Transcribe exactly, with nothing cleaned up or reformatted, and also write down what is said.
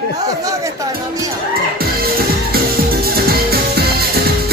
Nga, nga, ta na.